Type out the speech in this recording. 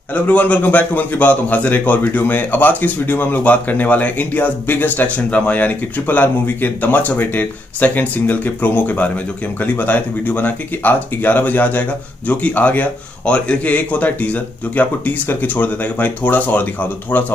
Hello everyone, welcome back to Mann Ki Baat. हम हाजिर एक और वीडियो में। अब आज की इस वीडियो में हम लोग बात करने वाले हैं India's biggest action drama यानी कि RRR movie के the much awaited second single के प्रोमो के बारे में, जो कि हम कल ही बताए थे वीडियो बना के कि आज 11 बजे आ जाएगा, जो कि आ गया। और देखिए, एक होता है टीजर जो कि आपको टीज करके छोड़ देता है कि भाई थोड़ा सा और दिखा दो, थोड़ा सा।